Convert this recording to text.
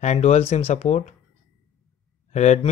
And dual SIM support. Redmi.